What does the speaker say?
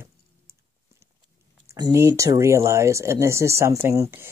need to realize, and this is something